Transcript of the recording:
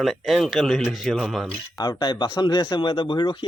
এনেকে লৈ লৈছোঁ অলপমান। আৰু তাই বাচন ধুই আছে, মই এটা বহি ৰখি।